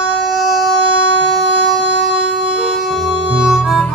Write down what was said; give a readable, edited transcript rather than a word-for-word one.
(no speech)